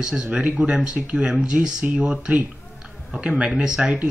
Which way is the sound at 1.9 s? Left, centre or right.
Right.